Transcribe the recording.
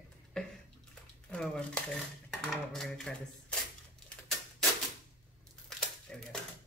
Oh, I'm so, you know what, we're gonna try this. There we go.